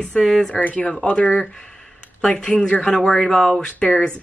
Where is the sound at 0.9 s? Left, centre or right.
Left.